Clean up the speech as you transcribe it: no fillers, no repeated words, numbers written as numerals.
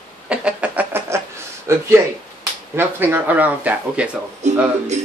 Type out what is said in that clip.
Okay, enough playing around with that. Okay, so.